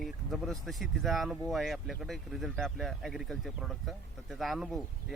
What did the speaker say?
एक जबरदस्त शेतीचा अनुभव आहे आपल्याकडे, एक रिझल्ट आहे आपल्या ॲग्रिकल्चर प्रॉडक्टचा. तर त्याचा अनुभव.